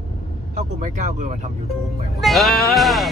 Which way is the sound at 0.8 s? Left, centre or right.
Right.